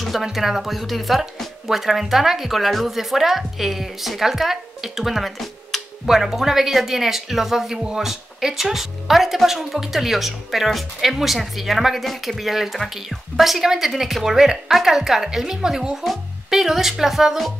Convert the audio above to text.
Absolutamente nada, podéis utilizar vuestra ventana, que con la luz de fuera se calca estupendamente. Bueno, pues una vez que ya tienes los dos dibujos hechos, ahora este paso es un poquito lioso, pero es muy sencillo, nada más que tienes que pillarle el tranquillo. Básicamente tienes que volver a calcar el mismo dibujo, pero desplazado.